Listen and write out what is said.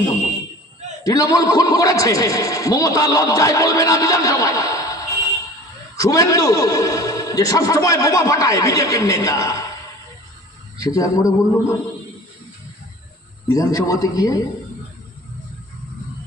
তৃণমূল খুন করেছে, মমতা লজ্জায় বলবে না বিধানসভায়। শুভেন্দু যে সবসময় বোমা ফাটায় বিজেপির নেতা, সে তো একবারে বললো না বিধানসভাতে গিয়ে।